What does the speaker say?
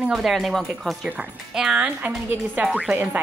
Over there and they won't get close to your car. And I'm gonna give you stuff to put inside.